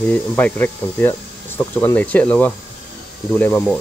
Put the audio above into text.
Hi bike rack kan tia, stock chu kan nei chiah lo a, duh leh mamawh.